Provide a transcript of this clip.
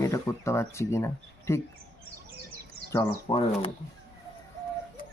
এটা করতে পারছি কি না। ঠিক, চলো পরের অঙ্ক।